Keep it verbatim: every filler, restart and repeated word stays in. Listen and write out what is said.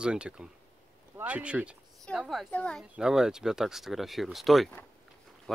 Зонтиком. Чуть-чуть. Давай, давай. Давай я тебя так сфотографирую. Стой.